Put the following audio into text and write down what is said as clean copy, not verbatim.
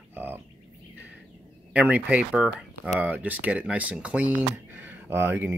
Emery paper, just get it nice and clean. You can